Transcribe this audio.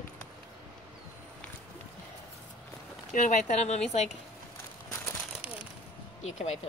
You want to wipe that on Mommy's leg? Yeah. You can wipe it.